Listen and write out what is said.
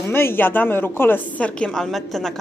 My jadamy rukolę z serkiem Almette na